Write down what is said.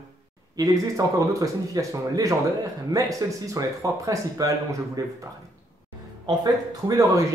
Il existe encore d'autres significations légendaires, mais celles-ci sont les trois principales dont je voulais vous parler. En fait, trouver leur origine